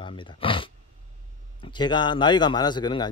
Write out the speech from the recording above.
합니다. 제가 나이가 많아서 그런 거.